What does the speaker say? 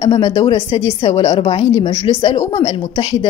أمام الدورة 46 لمجلس الأمم المتحدة.